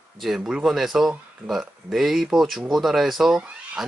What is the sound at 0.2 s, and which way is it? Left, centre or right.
Speech, centre.